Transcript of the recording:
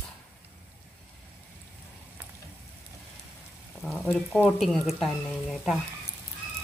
ഒരു കോട്ടിങ് കിട്ടാൻ കേട്ടോ.